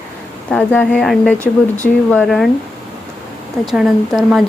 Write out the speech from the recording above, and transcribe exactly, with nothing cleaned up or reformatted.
तर आज आहे अंड्याची भुर्जी, वरण, त्याच्यानंतर माझी.